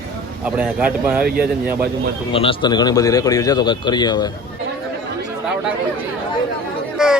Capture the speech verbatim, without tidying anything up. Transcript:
આપણે અહીંયા ઘાટમાં આવી ગયા છે ને, ત્યાં બાજુમાં ટૂંકમાં નાસ્તાની ઘણી બધી રેકડીઓ છે, તો કંઈક કરીએ હવે.